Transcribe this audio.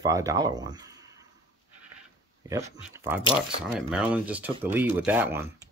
$5 one. Yep, $5. All right, Maryland just took the lead with that one.